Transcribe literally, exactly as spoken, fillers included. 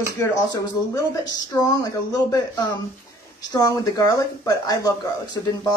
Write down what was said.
Was good also. It was a little bit strong, like a little bit um, strong with the garlic, but I love garlic, so it didn't bother.